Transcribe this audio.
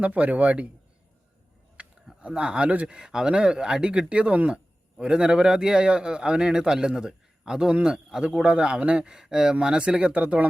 പരിപാടി? ആലോചിച്ച്, അവന് അടി കിട്ടിയതൊന്ന്, ഒരു നിരപരാധിയായ അവനെയാണ് തല്ലുന്നത്, അതൊന്ന്. അതുകൂടാതെ അവന് മനസ്സിലേക്ക് എത്രത്തോളം.